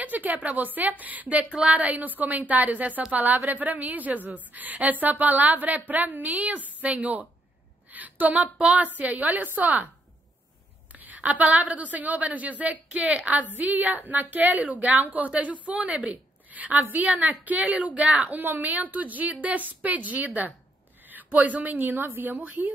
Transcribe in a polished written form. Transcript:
Que é para você, declara aí nos comentários: essa palavra é para mim, Jesus. Essa palavra é para mim, Senhor. Toma posse aí, olha só. A palavra do Senhor vai nos dizer que havia naquele lugar um cortejo fúnebre. Havia naquele lugar um momento de despedida, pois o menino havia morrido.